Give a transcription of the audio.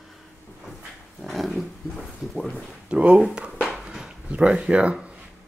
And the wardrobe is right here.